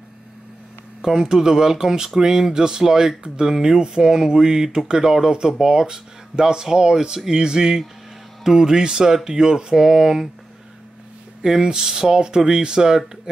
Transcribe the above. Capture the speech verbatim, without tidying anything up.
Come to the welcome screen, just like the new phone we took it out of the box. That's how it's easy to reset your phone in soft reset.